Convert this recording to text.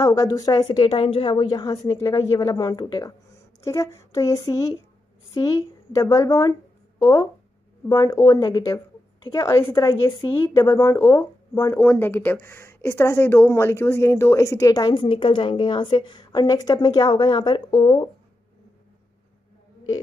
होगा, दूसरा acetate ion जो है वो यहाँ से निकलेगा, ये वाला बॉन्ड टूटेगा, ठीक है। तो ये C C double bond O bond O negative, ठीक है, और इसी तरह ये C double bond O bond O negative, इस तरह से दो मॉलिक्यूल्स यानी दो एसीटेट आयन्स निकल जाएंगे यहाँ से। और नेक्स्ट स्टेप में क्या होगा, यहाँ पर ओ।